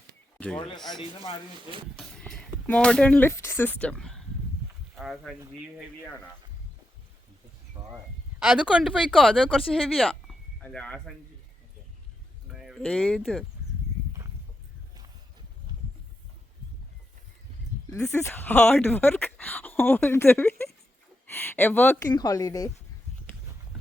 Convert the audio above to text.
Modern lift system. ആ സഞ്ചി ഹെവിയാണോ? അത് കൊണ്ടുപോയിക്കോ, അത് കുറച്ച് ഹെവിയാ. അല്ല, ആ സഞ്ചി. ഏത്? This is hard work all the way. A working holiday.